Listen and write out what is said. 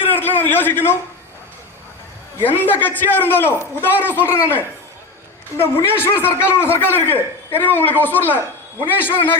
இடத்துல நம்ம யோசிக்கணும். எந்த கட்சியா இருந்தாலும், உதாரணம் சொல்றேன் நான், இந்த முனேஸ்வர் சர்க்கார் ஒரு சர்க்கார் இருக்கு தெரியுமா உங்களுக்கு? ஒசூர்ல முனேஸ்வர.